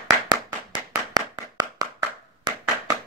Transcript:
(no speech)